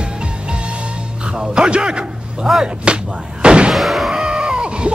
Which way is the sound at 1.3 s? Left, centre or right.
Right.